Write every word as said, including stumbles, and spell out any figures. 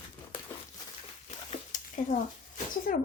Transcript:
그래서 칫솔.